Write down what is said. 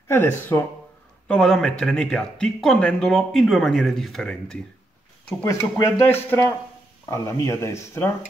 E adesso lo vado a mettere nei piatti condendolo in due maniere differenti. Su questo qui a destra, alla mia destra,